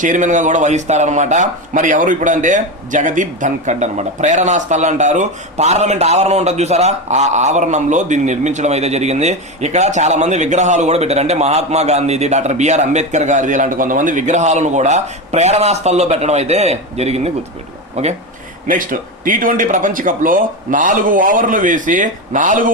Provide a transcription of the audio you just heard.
Chairman గా కూడా వహిస్తారనమాట. మరి ఎవరు ఇప్పుడు అంటే జగదీప్ ధన్ఖడ్ అనమాట. ప్రేరణా స్థలం అంటారు. పార్లమెంట్ ఆవరణం ఉంటుంది చూసారా, ఆ ఆవరణంలో దీన్ని నిర్మించడం అయితే జరిగింది. ఇక్కడ చాలా మంది విగ్రహాలు కూడా పెట్టారు. అంటే మహాత్మా గాంధీది, డాక్టర్ బిఆర్ అంబేద్కర్ గారిది, ఇలాంటి కొంతమంది విగ్రహాలను కూడా ప్రేరణా స్థలంలో పెట్టడం అయితే జరిగింది, గుర్తుపెట్టుకో. Okay, next T20 ప్రపంచ కప్ లో 4 ఓవర్లు వేసి 4